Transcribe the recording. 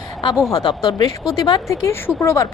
আবহাওয়া দপ্তর। বৃহস্পতিবার থেকে শুক্রবার।